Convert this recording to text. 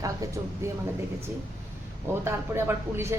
কালকে চোখ দিয়ে মানে দেখেছি। ও তারপরে আবার পুলিশের।